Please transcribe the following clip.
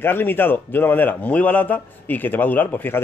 Gas limitado de una manera muy barata y que te va a durar, pues fíjate.